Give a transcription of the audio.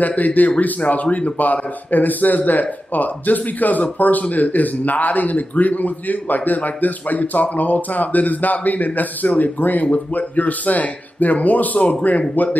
That they did recently. I was reading about it, and it says that just because a person is nodding in agreement with you, like this, while you're talking the whole time, that does not mean they're necessarily agreeing with what you're saying. They're more so agreeing with what